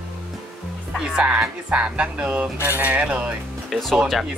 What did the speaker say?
อีสานอีสานดั้งเดิมแท้ๆเลย เป็นสูตรจาก คนอี